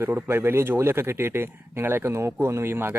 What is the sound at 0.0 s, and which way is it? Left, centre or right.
Speech, right.